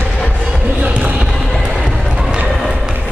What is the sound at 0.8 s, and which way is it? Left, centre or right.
Basketball bounce, right.